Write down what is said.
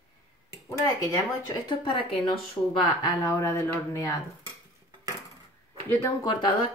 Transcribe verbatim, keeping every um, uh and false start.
Una vez que ya hemos hecho esto, es para que no suba a la hora del horneado. Yo tengo un cortador.